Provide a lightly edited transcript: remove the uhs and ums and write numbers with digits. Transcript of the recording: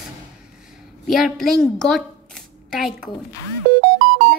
We are playing Goat Tycoon.